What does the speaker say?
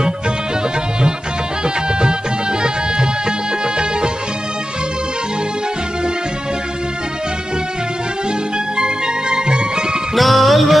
நால்வர்.